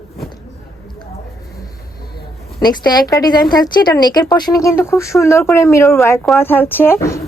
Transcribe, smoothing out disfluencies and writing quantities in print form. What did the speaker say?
Next একটা design থাকছে, এটা নেকের পশনে কিন্তু খুব সুন্দর করে মিরর ওয়ার্ক করা থাকছে।